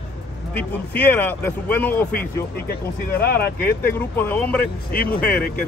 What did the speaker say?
Dispusiera de su buen oficio y que considerara que este grupo de hombres y mujeres que